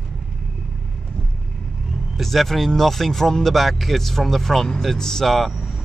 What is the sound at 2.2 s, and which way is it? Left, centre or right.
Speech, centre.